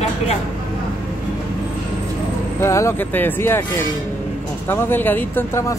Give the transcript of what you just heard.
Lo que te decía, que como está más delgadito entra más.